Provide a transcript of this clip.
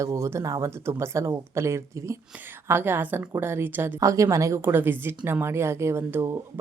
ಹೋಗೋದು. ನಾವಂತೂ ತುಂಬ ಸಲ ಹೋಗ್ತಲೇ ಇರ್ತೀವಿ. ಹಾಗೆ ಹಾಸನ ಕೂಡ ರೀಚ್ ಆದ್ವಿ. ಹಾಗೆ ಮನೆಗೂ ಕೂಡ ವಿಸಿಟ್ನ ಮಾಡಿ ಹಾಗೆ ಒಂದು.